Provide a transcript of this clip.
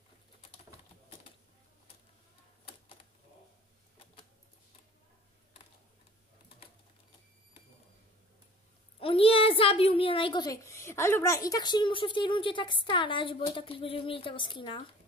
O nie, zabił mnie najgorzej. Ale dobra, i tak się nie muszę w tej rundzie tak starać, bo i tak już będziemy mieli tego skina.